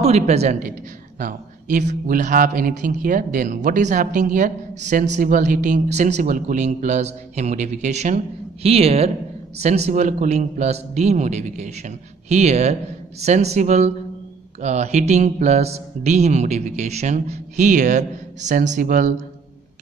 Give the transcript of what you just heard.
To represent it? Now if we'll have anything here, then what is happening here? Sensible heating, sensible cooling plus humidification. Here sensible cooling plus dehumidification. Here sensible heating plus dehumidification. Here sensible